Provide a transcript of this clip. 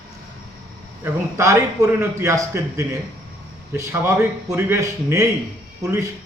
এবং তারই পরিণতি আজকের দিনে যে স্বাভাবিক পরিবেশ নেই, পুলিশ।